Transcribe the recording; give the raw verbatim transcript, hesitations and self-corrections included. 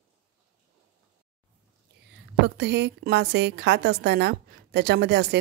फक्त हे मासे खात असताना त्याच्यामध्ये असलेले.